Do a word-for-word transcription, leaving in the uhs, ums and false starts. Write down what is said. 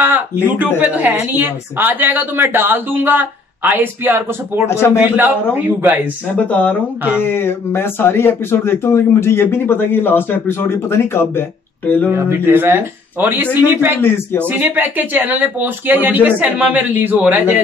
YouTube पे तो है नहीं है, आ जाएगा तो मैं डाल दूंगा। I S P R को सपोर्ट। अच्छा, मैं बता रहा हूं you guys, मैं बता रहा हूं कि मैं सारी एपिसोड देखता हूं, लेकिन मुझे ये भी नहीं पता कि लास्ट एपिसोड ये पता नहीं कब है। ट्रेलर अभी ट्रेलर है और ये सिनेपैक सिनेपैक के चैनल ने पोस्ट किया, यानी कि सिनेमा में रिलीज हो रहा है।